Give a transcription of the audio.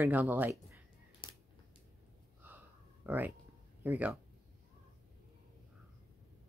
Turning on the light. All right, here we go.